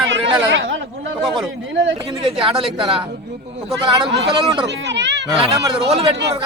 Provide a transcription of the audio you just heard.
అంటారు ఎండల. ఒక్కొక్కరు కిందకి వచ్చి ఆటోలు ఎక్కుతారా? ఒక్కొక్కరు ఆటోలు ముసలోళ్ళు ఉంటారు, అడ్డం పడతారు, వాళ్ళు పెట్టుకుంటారు.